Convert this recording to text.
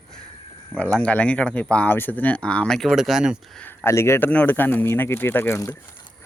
വെള്ളം കലങ്ങി കിടക്കും. ഇപ്പോൾ ആവശ്യത്തിന് ആമയ്ക്ക് കൊടുക്കാനും അലിഗേറ്ററിന് കൊടുക്കാനും മീനെ കിട്ടിയിട്ടൊക്കെ ഉണ്ട്.